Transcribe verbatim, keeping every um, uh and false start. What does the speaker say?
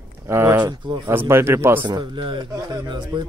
Очень плохо. А, А с Не- боеприпасами? Не поставляют ни хрена. С.